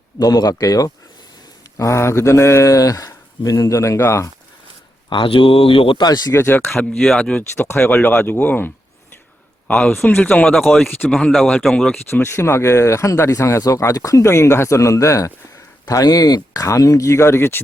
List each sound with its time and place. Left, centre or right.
0.2 s speech: left
1.8 s speech: left
5.0 s speech: left
6.1 s speech: left
6.3 s speech: left
6.7 s speech: centre
7.5 s speech: left
7.8 s speech: left
9.7 s speech: centre
12.1 s speech: left